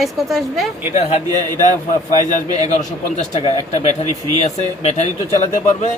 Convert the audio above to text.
Price কত আসবে? এটার হাদিয়া, এটা প্রাইস আসবে 1150 টাকা। একটা ব্যাটারি ফ্রি আছে, ব্যাটারি তো চালাতে পারবে।